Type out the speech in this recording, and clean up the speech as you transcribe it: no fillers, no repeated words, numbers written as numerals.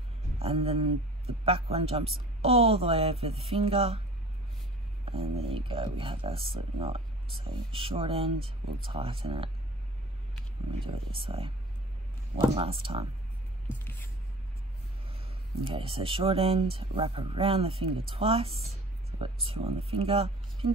And then the back one jumps all the way over the finger. And there you go, we have our slip knot. So short end, we'll tighten it. I'm going to do it this way. One last time. Okay, so short end, wrap around the finger twice. So I've got two on the finger, pin.